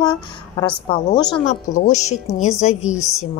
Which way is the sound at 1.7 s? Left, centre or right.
Left.